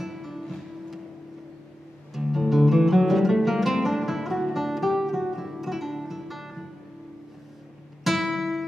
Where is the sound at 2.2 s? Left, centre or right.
Centre.